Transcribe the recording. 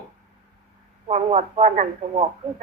ว่างวดก่อนนั่นก็บอกคือ